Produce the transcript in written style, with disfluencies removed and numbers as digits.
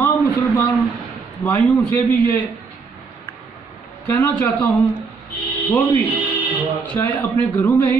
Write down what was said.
मुसलमान भाइयों से भी ये कहना चाहता हूँ, वो भी चाहे अपने घरों में ही।